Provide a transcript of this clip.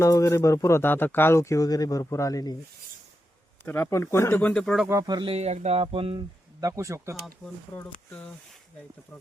वगैरे भरपूर होता, आता काळोखी वगैरे भरपूर आलेली आहे. तर आपण कोणते कोणते प्रोडक्ट वापरले, एकदा आपण दाखवू शकतो? आपण प्रोडक्ट.